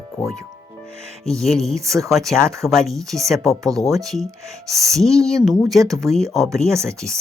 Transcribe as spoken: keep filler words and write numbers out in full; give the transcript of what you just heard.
Рукою. Елицы хотят хвалитися по плоти, сии нудят вы обрезатися.